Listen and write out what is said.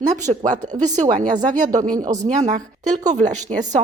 Na przykład wysyłania zawiadomień o zmianach tylko w Lesznie.